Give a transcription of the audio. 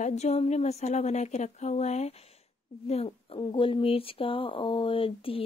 जो हमने मसाला बना के रखा हुआ है गोल मिर्च का और।